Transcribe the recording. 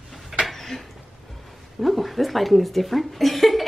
Oh, this lighting is different.